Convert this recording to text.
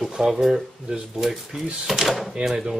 To cover this black piece, and I don't